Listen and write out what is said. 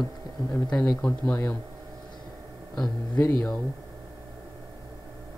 Every time I go to my video.